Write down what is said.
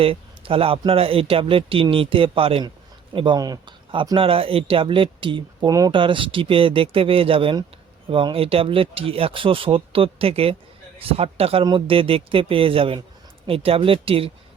তাহলে আপনারা এই ট্যাবলেটটি নিতে পারেন। এবং আপনারা এই ট্যাবলেটটি 15টার স্ট্রিপে দেখতে পেয়ে যাবেন এবং এই ট্যাবলেটটি 170 থেকে 60 টাকার মধ্যে দেখতে পেয়ে যাবেন। এই ট্যাবলেটটির।